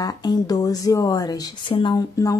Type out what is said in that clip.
em 12 horas, senão não